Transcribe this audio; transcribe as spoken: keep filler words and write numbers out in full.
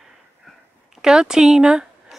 Go, Tina.